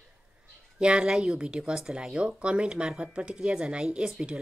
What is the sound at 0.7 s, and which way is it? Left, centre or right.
Speech, centre.